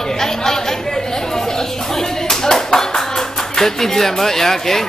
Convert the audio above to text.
I was born on 13 December, yeah, okay.